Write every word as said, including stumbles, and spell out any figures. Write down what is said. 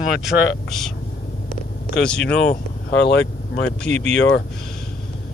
My tracks, because you know I like my P B R.